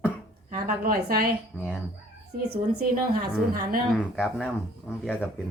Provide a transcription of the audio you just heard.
หาหลักร้อยใส่ แม่น 40 41 50 51 กลับนำ บางเทื่อก็เป็น